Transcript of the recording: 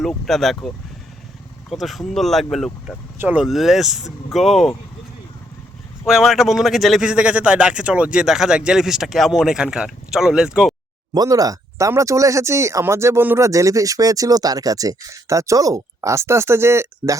লুকটা দেখো, কত সুন্দর লাগবে লুকটা। চলো let's go. ওই আমার একটা বন্ধু নাকি জেলিফিশ দেখেছে, তাই ডাকছে। চলো যে দেখা যাক জেলিফিশটা কেমন এখানকার। চলো let's go. বন্ধুরা, তা আমরা চলে এসেছি আমার যে বন্ধুরা জেলিফিশ পেয়েছিল তার কাছে। তা চলো আস্তে আস্তে যে দেখা।